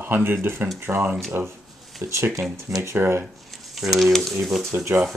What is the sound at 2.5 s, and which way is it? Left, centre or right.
Speech, right.